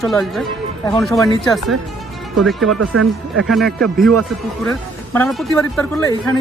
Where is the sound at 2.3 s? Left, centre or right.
Centre.